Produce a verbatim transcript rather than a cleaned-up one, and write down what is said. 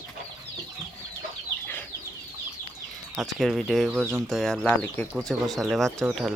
আজকের ভিডিও এই পর্যন্ত। আর লালিকে কুচে বসালে বাচ্চা উঠালে।